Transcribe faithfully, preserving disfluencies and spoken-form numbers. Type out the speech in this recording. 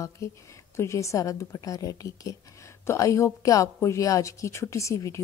के तो ये सारा दुपट्टा रेडी किया। तो I hope कि आपको ये आज की छोटी सी वीडियो।